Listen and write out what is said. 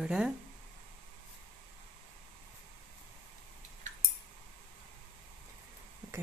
Göre.